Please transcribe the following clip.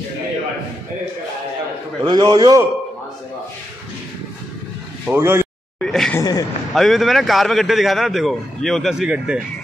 अरे यो यो हो गया। अभी भी तो मैंने कार में गड्ढे दिखाया था ना, देखो ये होता है असली गड्ढे।